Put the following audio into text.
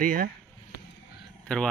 है।